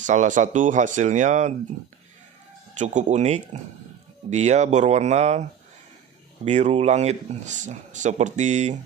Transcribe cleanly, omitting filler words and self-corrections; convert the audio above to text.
Salah satu hasilnya cukup unik, dia berwarna biru langit seperti